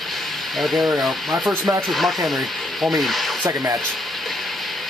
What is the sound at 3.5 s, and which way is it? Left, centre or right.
Speech, right.